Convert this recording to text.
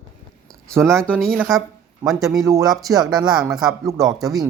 ส่วนรางตัวนี้นะครับ มันจะมีรูรับเชือกด้านล่างนะครับ ลูกดอกจะวิ่ง